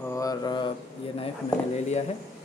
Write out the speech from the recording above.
और ये नाइफ़ मैंने ले लिया है।